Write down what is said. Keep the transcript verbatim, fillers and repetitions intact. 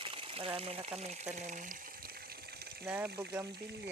Marami na kaming tanim na bougainvillea.